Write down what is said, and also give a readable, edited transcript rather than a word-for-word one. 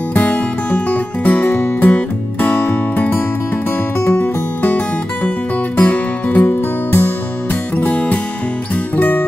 (no speech)